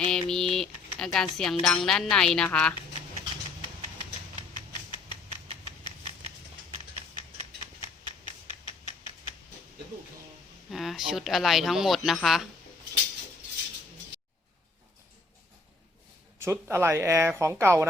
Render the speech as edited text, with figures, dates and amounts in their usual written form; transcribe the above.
แอร์มีอาการเสียงดังด้านในนะคะ ชุดอะไรทั้งหมดนะคะ ชุดอะไหล่แอร์ของเก่านะ